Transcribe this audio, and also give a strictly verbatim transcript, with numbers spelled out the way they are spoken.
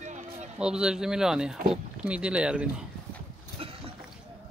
optzeci de milioane, opt mii de lei ar veni.